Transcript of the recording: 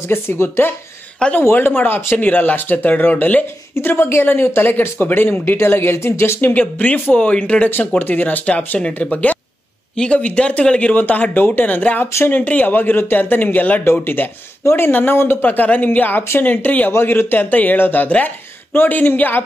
ಸಿಗುತ್ತೆ. ಆದರೆ ಹೋಲ್ಡ್ ಮಾಡೋ ಆಪ್ಷನ್ ಇರಲ್ಲ ಅಷ್ಟೇ ಥರ್ಡ್ ರೌಂಡಲ್ಲಿ. ಇದ್ರ ಬಗ್ಗೆ ಎಲ್ಲ ನೀವು ತಲೆ ಕೆಡಿಸ್ಕೋಬೇಡಿ, ನಿಮ್ಗೆ ಡೀಟೇಲ್ ಆಗಿ ಹೇಳ್ತೀನಿ. ಜಸ್ಟ್ ನಿಮಗೆ ಬ್ರೀಫ್ ಇಂಟ್ರೊಡಕ್ಷನ್ ಕೊಡ್ತಿದ್ದೀನಿ ಅಷ್ಟೇ ಆಪ್ಷನ್ ಎಂಟ್ರಿ ಬಗ್ಗೆ. ಈಗ ವಿದ್ಯಾರ್ಥಿಗಳಿಗಿರುವಂತಹ ಡೌಟ್ ಏನಂದ್ರೆ ಆಪ್ಷನ್ ಎಂಟ್ರಿ ಯಾವಾಗಿರುತ್ತೆ ಅಂತ ನಿಮ್ಗೆಲ್ಲ ಡೌಟ್ ಇದೆ. ನೋಡಿ, ನನ್ನ ಒಂದು ಪ್ರಕಾರ ನಿಮಗೆ ಆಪ್ಷನ್ ಎಂಟ್ರಿ ಯಾವಾಗಿರುತ್ತೆ ಅಂತ ಹೇಳೋದಾದ್ರೆ ನೋಡಿ, ನಿಮಗೆ.